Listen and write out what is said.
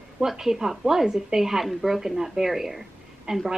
What K-pop was if they hadn't broken that barrier and brought